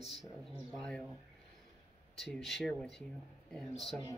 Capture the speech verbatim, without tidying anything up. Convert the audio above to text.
A little bio to share with you, and so.